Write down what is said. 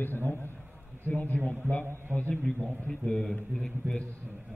À Nantes. Excellente jument de plat, troisième du Grand Prix des AQPS.